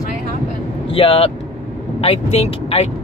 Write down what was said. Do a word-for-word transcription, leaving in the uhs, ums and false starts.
Might happen. Yup. I think I...